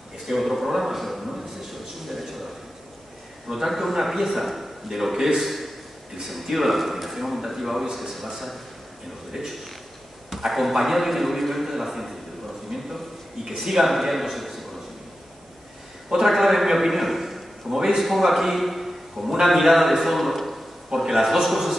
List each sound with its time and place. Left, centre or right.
0.3 s a sound: centre
3.4 s a man's voice: centre
5.4 s a sound: centre
6.2 s a man's voice: centre
16.1 s a man's voice: centre
16.3 s a man's voice: centre
17.6 s a man's voice: centre
18.0 s a man's voice: centre
20.2 s a sound: centre
20.9 s a man's voice: centre